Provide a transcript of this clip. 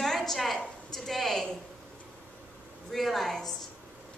Jet today realized